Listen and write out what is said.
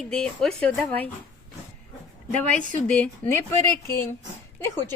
Йди, ось, о, давай. Давай сюди, не перекинь. Не хоче.